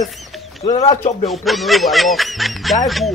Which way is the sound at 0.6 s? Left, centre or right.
Left.